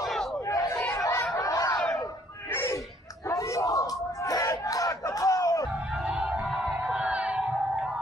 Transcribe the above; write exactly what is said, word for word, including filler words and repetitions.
Take back the power!